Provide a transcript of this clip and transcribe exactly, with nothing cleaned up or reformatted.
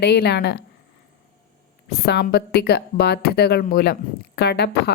ഇടയിലാണ് സാമ്പത്തിക ബാധ്യതകൾ മൂലം കടഭാ.